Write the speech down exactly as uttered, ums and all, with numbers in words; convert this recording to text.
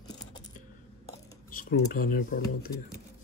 Screw उठाने में problem होती है।